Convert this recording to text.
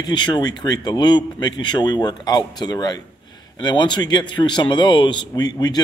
Making sure we create the loop, making sure we work out to the right. And then once we get through some of those, we